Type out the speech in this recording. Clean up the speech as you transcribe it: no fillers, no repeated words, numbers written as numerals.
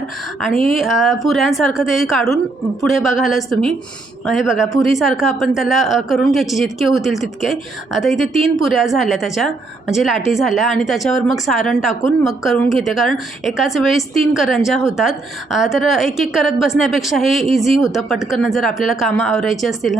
आणि पुऱ्यांसारखं ते काढून पुढे बघालच तुम्ही. हे बघा, पुरीसारखं आपण त्याला करून घ्यायची, जितके होतील तितके. आता इथे 3 पुऱ्या झाल्या त्याच्या, म्हणजे लाटी झाल्या आणि त्याच्यावर मग सारण टाकून मग करून घेते, कारण एकाच वेळेस 3 करंज्या होतात. तर एक एक करत बसण्यापेक्षा हे इझी होतं पटकन, जर आपल्याला कामं आवरायची असतील.